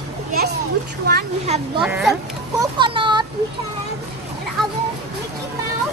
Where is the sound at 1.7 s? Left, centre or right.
Centre.